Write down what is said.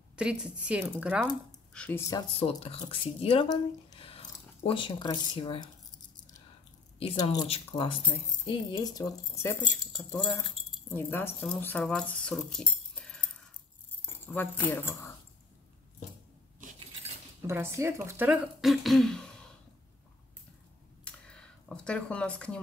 37 грамм 60 сотых оксидированный. Очень красивый. И замочек классный. И есть вот цепочка, которая не даст ему сорваться с руки. Во-первых, браслет. Во-вторых, у нас к нему